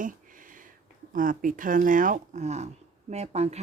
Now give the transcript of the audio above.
ปิดเทอมแล้ว แม่ปาง